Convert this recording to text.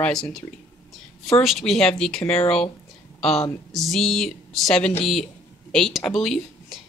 Horizon 3. First, we have the Camaro Z78, I believe.